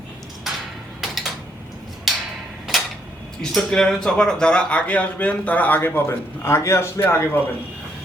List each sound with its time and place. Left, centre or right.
0.5 s a sound: centre
3.5 s a man's voice: centre; by 7.0 s left
7.0 s a man's voice: left